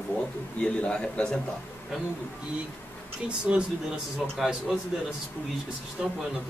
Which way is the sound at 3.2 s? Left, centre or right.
Centre.